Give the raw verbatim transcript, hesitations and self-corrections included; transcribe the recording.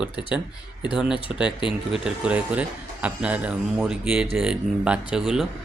করতে চান, এ ধরনের ছোটো একটা ইনকিউবেটর ক্রয় করে আপনার মুরগির বাচ্চাগুলো।